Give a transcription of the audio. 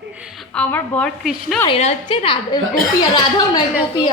আমার বর কৃষ্ণ আর এরা হচ্ছে গোপিয়া, রাধাও নয় গোপিয়া।